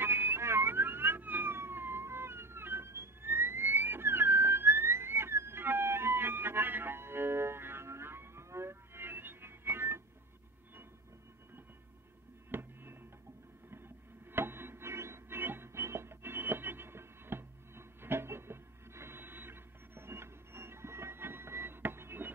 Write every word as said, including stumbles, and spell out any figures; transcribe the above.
(no speech)